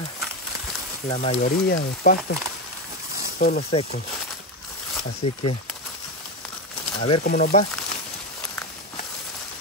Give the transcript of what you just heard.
La mayoría de pastos solo secos. Así que a ver cómo nos va.